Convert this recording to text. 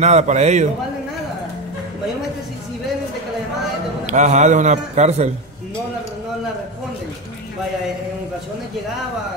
Nada para ellos. No vale nada. Mayormente si ven de que la llamada es de una Ajá, de una cárcel. No la responden. Vaya, en ocasiones llegaba.